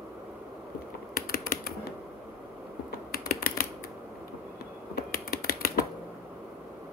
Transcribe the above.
(no speech)